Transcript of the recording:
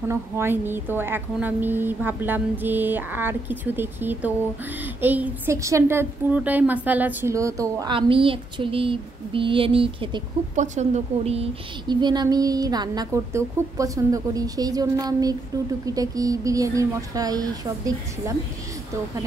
এখনও হয়নি। তো এখন আমি ভাবলাম যে আর কিছু দেখি। তো এই সেকশনটা পুরোটাই মশালা ছিল। তো আমি অ্যাকচুয়ালি বিরিয়ানি খেতে খুব পছন্দ করি, ইভেন আমি রান্না করতেও খুব পছন্দ করি, সেই জন্য আমি একটু টুকিটাকি বিরিয়ানির মশলা এই সব দেখছিলাম। তো ওখানে।